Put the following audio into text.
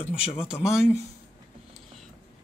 את משאבת המים.